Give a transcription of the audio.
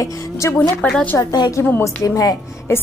जब उन्हें पता चलता है कि वो मुस्लिम है। इस